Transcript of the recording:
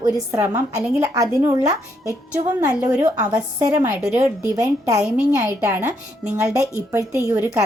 ഒരു ശ്രമം അല്ലെങ്കിൽ അതിനുള്ള ഏറ്റവും നല്ലൊരു അവസരമായിട്ടൊരു ഡിവൈൻ ടൈമിംഗ് ആയിട്ടാണ് നിങ്ങളുടെ ഇപ്പോഴത്തെ ഈ ഒരു